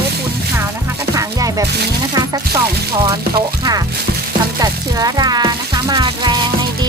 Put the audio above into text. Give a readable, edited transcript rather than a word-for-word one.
ปูนขาวนะคะ กระถางใหญ่แบบนี้นะคะ สัก2ช้อนโต๊ะค่ะกำจัดเชื้อรานะคะ มาแรงในดิ